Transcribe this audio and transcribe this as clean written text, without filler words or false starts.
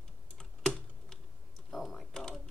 Oh my god.